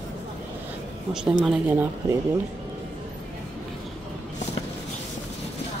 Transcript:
Možda ima negdje naprijed ili?